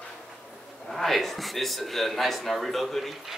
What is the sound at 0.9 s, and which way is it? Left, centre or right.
Speech, centre.